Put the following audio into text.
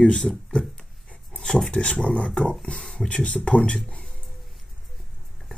Use the softest one I've got, which is the pointed.